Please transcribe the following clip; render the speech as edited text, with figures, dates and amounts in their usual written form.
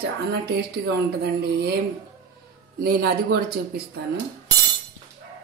చాలా టేస్టీగా ఉంటుందండి. నేను అది కూడా చూపిస్తాను.